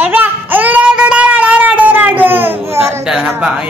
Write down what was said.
Oh, tak dan habaq.